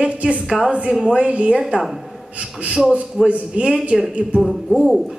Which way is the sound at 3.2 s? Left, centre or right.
Right.